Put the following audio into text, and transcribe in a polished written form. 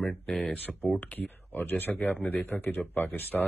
ने सपोर्ट की। और जैसा कि आपने देखा कि जब पाकिस्तान।